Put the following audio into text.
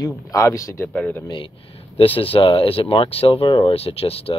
You obviously did better than me. This is it Mark Silver or is it just